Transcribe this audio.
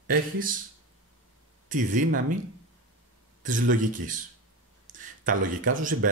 Έχεις τη δύναμη της λογικής. Τα λογικά σου συμπεράσματα.